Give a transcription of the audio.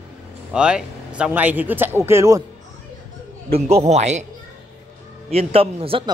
Đấy, dòng này thì cứ chạy ok luôn, đừng có hỏi, yên tâm, rất là.